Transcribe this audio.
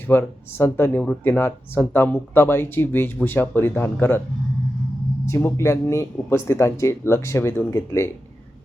संत निवृत्तीनाथ, संता मुक्ताबाईची वेशभूषा परिधान करत चिमुकल्यांनी उपस्थितांचे लक्ष वेधून घेतले.